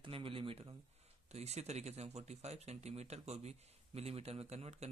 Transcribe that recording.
कितने मिलीमीटर होंगे। तो इसी तरीके से हम 45 सेंटीमीटर को भी मिलीमीटर में कन्वर्ट करने।